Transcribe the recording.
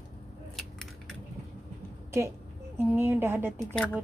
Oke, ini udah ada 3.